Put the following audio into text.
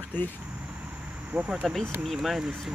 Vou cortar bem em cima, mais em cima.